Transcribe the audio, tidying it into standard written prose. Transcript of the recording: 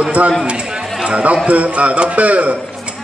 ท่าน ด็อกเตอร์